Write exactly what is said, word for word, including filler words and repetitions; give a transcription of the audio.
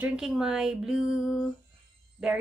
Drinking my blueberry.